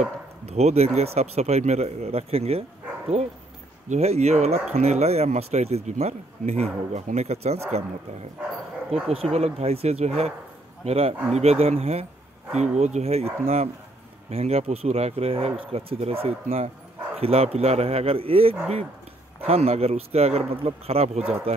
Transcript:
धो देंगे, साफ सफाई में रखेंगे तो जो है ये वाला थनैला या मास्टाइटिस बीमार नहीं होगा, होने का चांस कम होता है। तो पशुपालक भाई से जो है मेरा निवेदन है कि वो जो है इतना महंगा पशु रख रहे हैं, उसको अच्छी तरह से इतना खिला पिला रहे हैं, अगर एक भी थन अगर उसका अगर मतलब ख़राब हो जाता है।